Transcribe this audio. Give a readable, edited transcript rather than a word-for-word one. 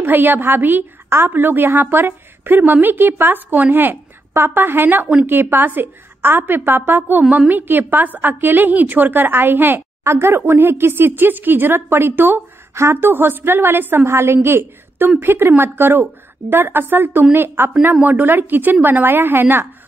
भैया भाभी आप लोग यहाँ पर, फिर मम्मी के पास कौन है? पापा है ना उनके पास। आप पापा को मम्मी के पास अकेले ही छोड़कर आए हैं। अगर उन्हें किसी चीज की जरूरत पड़ी तो हाँ तो हॉस्पिटल वाले संभालेंगे, तुम फिक्र मत करो। दरअसल तुमने अपना मॉड्यूलर किचन बनवाया है ना,